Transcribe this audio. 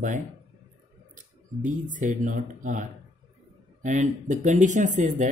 By dz naught r, and the condition says that.